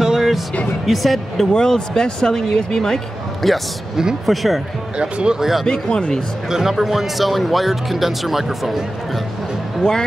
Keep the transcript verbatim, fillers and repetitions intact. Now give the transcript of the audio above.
Colors. You said the world's best-selling U S B mic? Yes. Mm-hmm. For sure. Absolutely, yeah. Big quantities. The number one selling wired condenser microphone. Yeah. Wired.